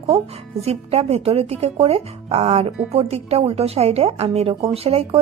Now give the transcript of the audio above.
জিপটা ভেতরের দিকে করে আর উপর দিকটা উল্টো সাইডে আমি এরকম সেলাই করে।